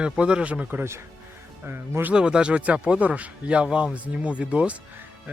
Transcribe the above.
Подорожами, коротше. Можливо, навіть оця подорож, я вам зніму відос.